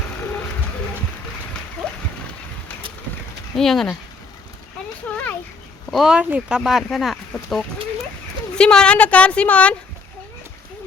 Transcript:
นี่ยังไงนะ โอ้ยรีบกลับบ้านซะนะฝนตก ซิมอนอันเดอร์การซิมอน.